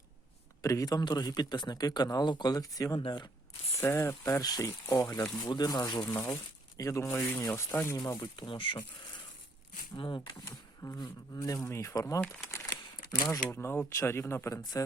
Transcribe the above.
Привіт вам, дорогі підписники каналу Колекціонер. Це перший огляд буде на журнал. Я думаю, він і останній, мабуть, тому що, ну, не мій формат. На журнал "Чарівна принцеса".